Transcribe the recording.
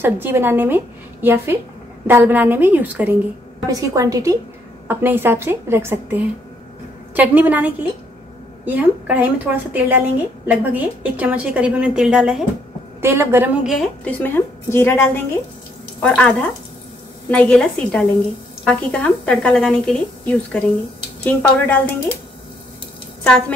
सब्जी बनाने में या फिर दाल बनाने में यूज़ करेंगे। आप इसकी क्वांटिटी अपने हिसाब से रख सकते हैं। चटनी बनाने के लिए ये हम कढ़ाई में थोड़ा सा तेल डालेंगे। लगभग ये 1 चम्मच के करीब हमने तेल डाला है। तेल अब गर्म हो गया है तो इसमें हम जीरा डाल देंगे और आधा नाइगेला सीड डालेंगे। बाकी का हम तड़का लगाने के लिए यूज़ करेंगे। हींग पाउडर डाल देंगे। साथ में।